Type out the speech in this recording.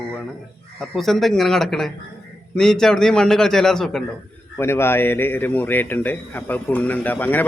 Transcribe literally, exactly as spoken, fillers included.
പോവാണ്. അപ്പൂസ് എന്താ ഇങ്ങനെ കിടക്കണേ? നീച്ച അവിടെ നീ മണ്ണ് കളിച്ചാൽ എല്ലാവരും സുഖമുണ്ടോ? ഓന് വായയിൽ ഒരു മുറിയായിട്ടുണ്ട്, അപ്പോൾ പുണ്ണുണ്ട്. അപ്പം അങ്ങനെ.